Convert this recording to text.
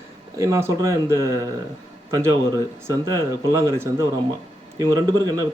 நான் சொல்கிறேன், இந்த தஞ்சாவூர் சேர்ந்த கொல்லாங்கரை சேர்ந்த ஒரு அம்மா. இவங்க ரெண்டு பேருக்கு என்ன